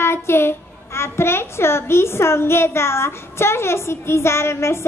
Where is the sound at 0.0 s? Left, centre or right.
Left.